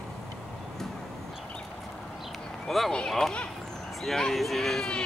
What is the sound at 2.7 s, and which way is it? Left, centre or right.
Speech, centre.